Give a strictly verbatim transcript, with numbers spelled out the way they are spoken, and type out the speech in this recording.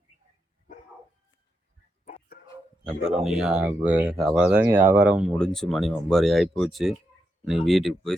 அப்புறம் நீ அவ்வளோதாங்க, வியாபாரம் முடிஞ்சு மணி ஒம்பதரை ஆகிப்போச்சு. நீ வீட்டுக்கு போய்.